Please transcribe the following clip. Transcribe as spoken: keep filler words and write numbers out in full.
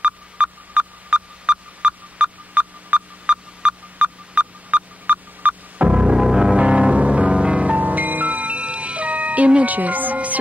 Images.